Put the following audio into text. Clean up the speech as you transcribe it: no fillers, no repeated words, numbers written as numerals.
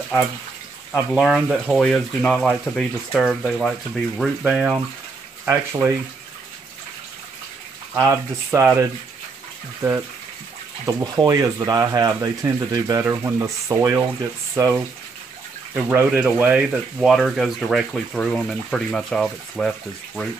I've learned that Hoyas do not like to be disturbed. They like to be root bound. Actually, I've decided that the Hoyas that I have, they tend to do better when the soil gets so eroded away that water goes directly through them and pretty much all that's left is root.